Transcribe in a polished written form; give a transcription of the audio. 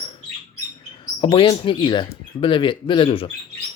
Obojętnie ile, byle dużo.